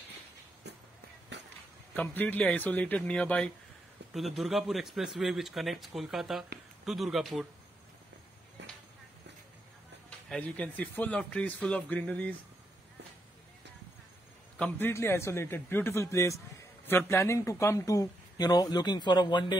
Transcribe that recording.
Completely isolated nearby to the Durgapur Expressway, which connects Kolkata to Durgapur. As you can see, full of trees, full of greeneries. Completely isolated, beautiful place. If you're planning to come to, you know, looking for a one-day